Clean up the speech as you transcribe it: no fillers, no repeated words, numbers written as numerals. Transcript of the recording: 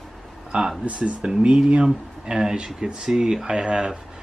This is the medium, and as you can see, I have